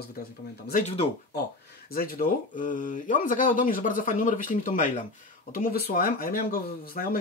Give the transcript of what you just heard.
Teraz nie pamiętam. Zejdź w dół. O, Zejdź w dół. I on zagadał do mnie, że bardzo fajny numer, wyślij mi to mailem. O to mu wysłałem, a ja miałem go w znajomych.